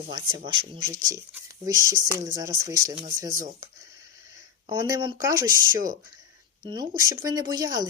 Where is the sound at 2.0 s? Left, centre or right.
Centre.